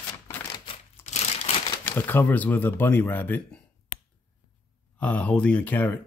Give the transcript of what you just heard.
The cover is with a bunny rabbit holding a carrot.